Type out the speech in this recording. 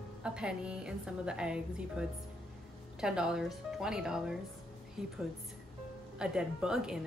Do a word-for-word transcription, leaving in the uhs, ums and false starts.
a penny in some of the eggs. He puts ten dollars, twenty dollars. He puts a dead bug in.